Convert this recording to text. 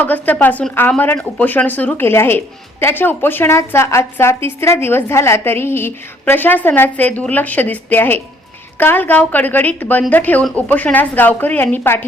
ऑगस्टपासून आमरण उपोषण सुरू केले आहे. त्याच्या उपोषणाचा आजचा तिसरा दिवस झाला तरीही प्रशासनाचे दुर्लक्ष दिसते आहे. काल गाव कडकडीत बंद ठेवून उपोषणास गावकरी यांनी पाठिंबा.